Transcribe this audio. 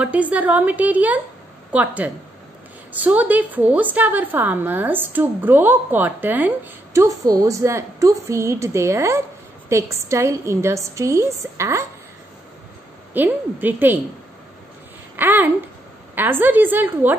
What is the raw material? Cotton. So they forced our farmers to grow cotton to feed their textile industries in Britain. And as a result, what